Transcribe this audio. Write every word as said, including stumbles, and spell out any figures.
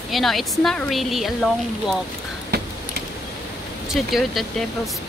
You know, it's not really a long walk to do the Devil's.